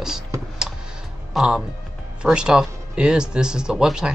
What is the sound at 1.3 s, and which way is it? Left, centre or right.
Speech, centre.